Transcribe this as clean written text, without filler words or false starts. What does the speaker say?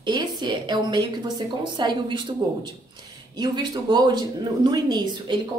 Esse é o meio que você consegue o visto Gold. E o visto Gold, no início, ele